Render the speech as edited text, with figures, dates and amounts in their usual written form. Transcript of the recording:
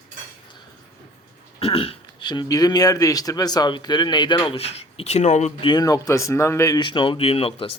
Şimdi birim yer değiştirme sabitleri neyden oluşur? 2 nolu düğüm noktasından ve 3 nolu düğüm noktasından.